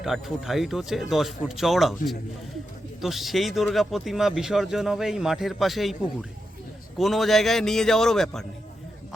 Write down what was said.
8 foot height হচ্ছে, 10 foot চওড়া হচ্ছে। তো সেই দুর্গা প্রতিমা বিসর্জন হবে এই মাঠের পাশে এই পুকুরে, কোনো জায়গায় নিয়ে যাওয়ারও ব্যাপার নেই।